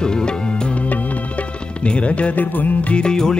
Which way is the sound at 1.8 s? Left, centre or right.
Left.